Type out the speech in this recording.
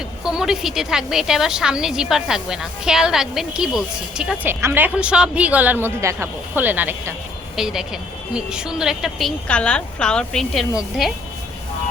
কোমরে ফিতে থাকবে, এটা আবার সামনে জিপার থাকবে না, খেয়াল রাখবেন কি বলছি, ঠিক আছে? আমরা এখন সব ভি গলার মধ্যে দেখাবো। খোলেন আরেকটা, এই যে দেখেন সুন্দর একটা pink colour flower প্রিন্টের মধ্যে।